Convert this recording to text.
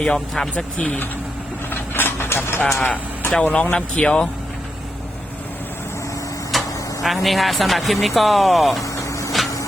ยอมทำสักที กับ เจ้าน้องน้ำเขียว อ่ะนี่ฮะสำหรับคลิปนี้ก็